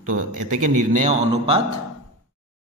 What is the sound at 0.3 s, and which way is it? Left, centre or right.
Speech, right.